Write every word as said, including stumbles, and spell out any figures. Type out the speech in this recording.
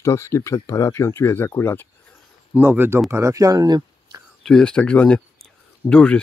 Przed parafią, tu jest akurat nowy dom parafialny. Tu jest tak zwany duży.